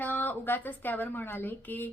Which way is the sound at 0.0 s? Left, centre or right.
Left.